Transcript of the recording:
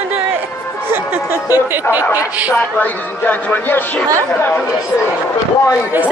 Do it. Look at that stack, ladies and gentlemen. Yes, you can definitely see. But why?